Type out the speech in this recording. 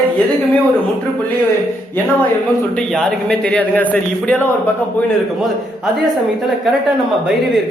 எதுக்குமே ஒரு முற்றுப்புள்ளி என்னவா இருக்கும்னு சொல்லிட்டு யாருக்குமே தெரியாதுங்க. சரி, இப்படியெல்லாம் ஒரு பக்கம் போயின்னு இருக்கும்போது அதே சமயத்துல கரெக்டா நம்ம பைரவி.